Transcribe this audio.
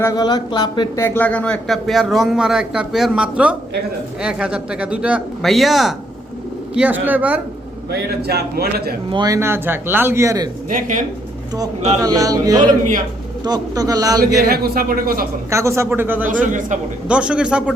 গলা ক্লাবের ট্যাগ লাগানো একটা পেয়ার, রং মারা একটা পেয়ার, মাত্র 1000। 1000 টাকা দুইটা। ভাইয়া, কি আসলো এবার? ভাই, এটা জাক, ময়না জাক। ময়না ঝাঁক, লাল গিয়ারের। দেখেন। টকটকা লাল গিয়ারের। মিয়া। টকটকা লাল গিয়ারের। হ্যাঁ, সাপোর্টে কথা বল। কাগজ সাপোর্টে কথা। দর্শকের সাপোর্টে। দর্শকের সাপোর্টে।